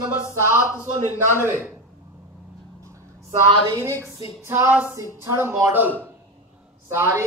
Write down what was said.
Number 799, शारीरिक शिक्षा शिक्षण मॉडल।